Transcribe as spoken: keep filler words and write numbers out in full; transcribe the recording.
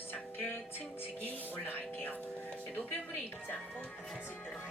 시작해 층층이 올라갈게요. 노폐물이 익지 않고 만날 수 있도록.